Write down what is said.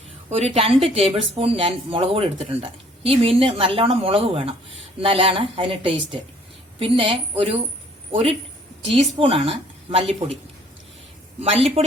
ഒരു 2 table spoon ഞാൻ മുളക് പൊടി എടുത്തിട്ടുണ്ട്. ഈ മീനിന് നല്ലോണം മുളക് വേണം, എന്നാലാണ് അതിന് ടേസ്റ്റ്. പിന്നെ ഒരു ടീസ്പൂണാണ് മല്ലിപ്പൊടി. മല്ലിപ്പൊടി.